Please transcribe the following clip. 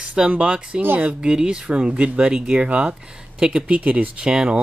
Unboxing of goodies from good buddy Gerhawk. Take a peek at his channel.